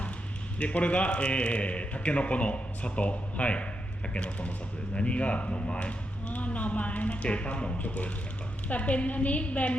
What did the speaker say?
で、これが、タケノコの里。はい、タケノコの里です。何がหน่อไม้ อ๋อหน่อไม้นะคะ เจตั้มหมงチョコレートนะครับ แต่เป็นอันนี้แบรนด์。